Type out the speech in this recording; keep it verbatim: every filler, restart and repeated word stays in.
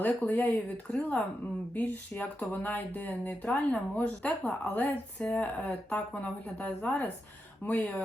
Але коли я її відкрила, більш як то вона йде нейтральна, може тепла, але це так вона виглядає зараз. Ми